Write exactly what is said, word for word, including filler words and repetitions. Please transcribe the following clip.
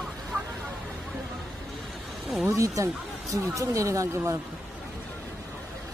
어디 있단 저기 쭉 내려간 게 말고.